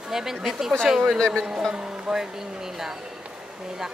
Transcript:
11:25 Dito pa siya, oh, 11 pa. Yung boarding nila.